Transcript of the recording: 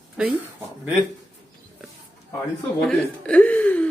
ওই। বাপরে, পারিস তো বটে।